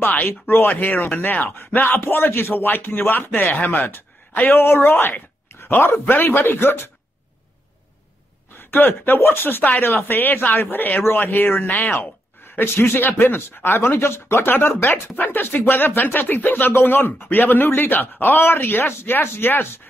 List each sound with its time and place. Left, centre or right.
0.0 s speech: left
8.5 s speech: left